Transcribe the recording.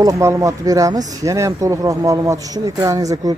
To'liq ma'lumotni beramiz. Yana ham to'liqroq ma'lumot uchun ekraningizda ko'rib.